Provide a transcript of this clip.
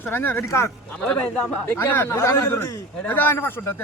এটি কার? ওই ভাই দাম। আইনা, এটা আইনা 500।